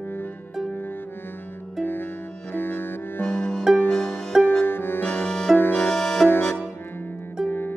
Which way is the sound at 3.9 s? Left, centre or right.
Left.